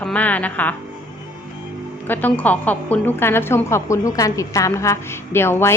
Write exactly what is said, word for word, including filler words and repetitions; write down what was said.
พม่านะคะ ก็ต้องขอขอบคุณทุกการรับชมขอบคุณทุกการติดตามนะคะ เดี๋ยวไว้